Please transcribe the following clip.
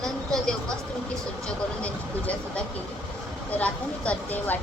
नंतर देवपास तुमची स्वच्छ करून त्यांची पूजासुद्धा केली. तर आता मी करते वाट.